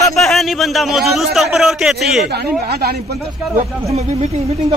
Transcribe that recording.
है नहीं बंदा मौजूद, उसके ऊपर और क्या चाहिए? मीटिंग।